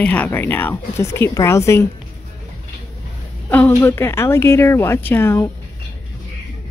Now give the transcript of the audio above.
I have right now. Just keep browsing. Oh, look, an alligator. Watch out.